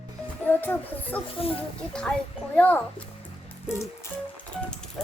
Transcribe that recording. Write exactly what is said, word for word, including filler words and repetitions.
이렇게 부속품들이 다 있고요. 음.